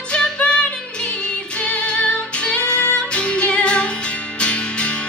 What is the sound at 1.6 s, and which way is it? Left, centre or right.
Music, left.